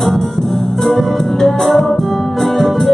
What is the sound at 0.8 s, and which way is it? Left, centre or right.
Music, centre.